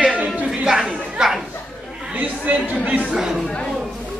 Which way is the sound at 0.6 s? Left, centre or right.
Centre.